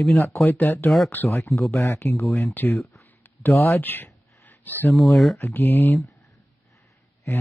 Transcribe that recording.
Maybe not quite that dark, so I can go back and go into dodge, similar again.